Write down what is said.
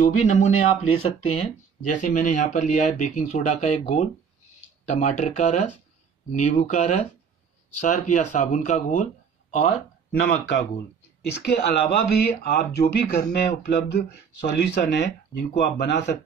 जो भी नमूने आप ले सकते हैं, जैसे मैंने यहाँ पर लिया है बेकिंग सोडा का एक घोल, टमाटर का रस, नींबू का रस, सर्फ या साबुन का घोल और नमक का घोल। इसके अलावा भी आप जो भी घर में उपलब्ध सॉल्यूशन है जिनको आप बना सकते।